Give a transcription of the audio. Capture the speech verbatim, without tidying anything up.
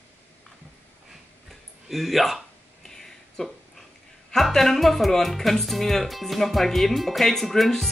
Ja. So. Hab deine Nummer verloren. Könntest du mir sie nochmal geben? Okay, zu cringe.